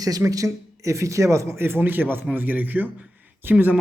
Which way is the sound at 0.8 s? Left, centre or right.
Right.